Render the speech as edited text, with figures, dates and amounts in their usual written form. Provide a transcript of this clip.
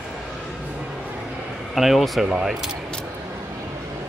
And I also like